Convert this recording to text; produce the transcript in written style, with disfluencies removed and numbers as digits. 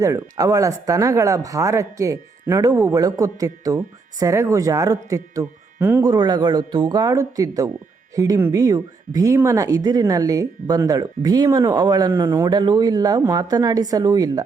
ಅವಳ ಸ್ತನಗಳ ಭಾರಕ್ಕೆ ನಡುವು ಬಳುಕುತ್ತಿತ್ತು, ಸೆರಗು ಜಾರುತ್ತಿತ್ತು, ಮುಂಗುರುಳಗಳು ತೂಗಾಡುತ್ತಿದ್ದವು. ಹಿಡಿಂಬಿಯು ಭೀಮನ ಎದುರಿನಲ್ಲಿ ಬಂದಳು. ಭೀಮನು ಅವಳನ್ನು ನೋಡಲೂ ಇಲ್ಲ, ಮಾತನಾಡಿಸಲೂ ಇಲ್ಲ.